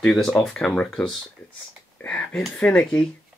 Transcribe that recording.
Do this off camera because it's a bit finicky.